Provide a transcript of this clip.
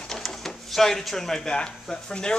So I had to turn my back, but from there.